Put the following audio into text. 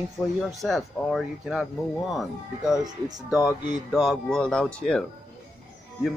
For yourself, or you cannot move on, because it's dog eat dog world out here. You